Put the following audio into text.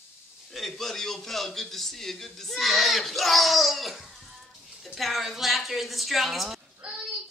Hey, buddy, old pal, good to see you, good to see you. How you? Oh! The power of laughter is the strongest.